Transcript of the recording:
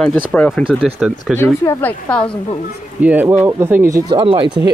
Don't just spray off into the distance because you have like 1,000 balls. Yeah, well, the thing is, it's unlikely to hit.